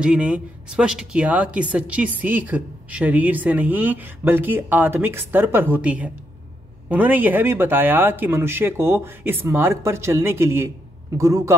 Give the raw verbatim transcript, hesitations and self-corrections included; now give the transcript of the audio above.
जी ने स्पष्ट किया कि सच्ची सीख शरीर से नहीं, बल्कि आत्मिक स्तर पर होती है। उन्होंने यह भी बताया कि मनुष्य को इस मार्ग पर चलने के लिए गुरु का।